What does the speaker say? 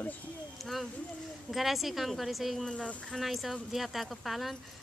हम घरायसी काम करै छी, मतलब खाना ई सब, धियापुताके पालन।